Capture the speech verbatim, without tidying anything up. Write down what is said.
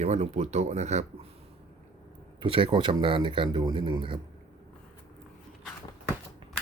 ยนว่าหลวงปู่โตะนะครับ ต้องใช้ความชำนาญในการดูนิดนึงนะครับ